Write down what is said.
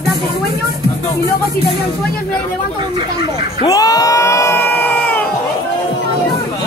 De sueños y luego si te veo en sueños me levanto vomitando. ¡Wow!